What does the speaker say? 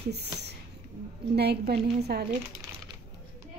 इस नेक बने हैं सारे।